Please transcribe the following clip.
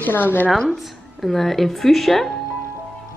Aan zijn hand. Een infuusje.